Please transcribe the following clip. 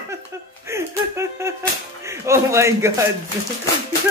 Oh my God!